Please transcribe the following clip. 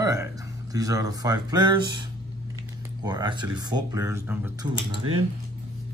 All right, these are the 5 players, or actually 4 players. Number 2 is not in.